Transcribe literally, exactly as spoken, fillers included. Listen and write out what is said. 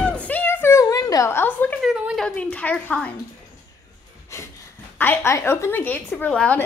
I didn't see you through the window. I was looking through the window the entire time. I, I opened the gate super loud.